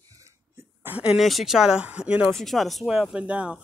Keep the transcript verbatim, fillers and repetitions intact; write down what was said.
And then she try to, you know, she try to swear up and down.